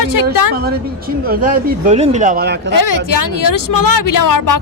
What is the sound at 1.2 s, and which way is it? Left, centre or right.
Speech, right.